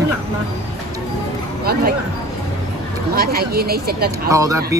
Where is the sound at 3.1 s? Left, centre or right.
Right.